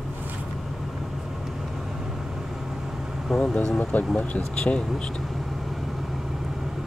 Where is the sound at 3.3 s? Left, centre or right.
Centre.